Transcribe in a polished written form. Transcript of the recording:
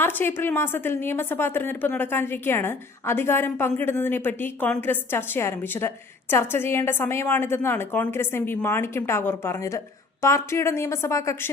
March April മാസത്തിൽ നിയമസഭാ തെരഞ്ഞെടുപ്പ് നടക്കാനിരിക്കെയാണ് അധികാരം പങ്കിടുന്നതിനെപ്പറ്റി കോൺഗ്രസ് ചർച്ച ആരംഭിച്ചത്. ചർച്ച ചെയ്യേണ്ട സമയമാണിതെന്നാണ് കോൺഗ്രസ് MP Manickam Tagore പറഞ്ഞത്. പാർട്ടിയുടെ നിയമസഭാ കക്ഷി.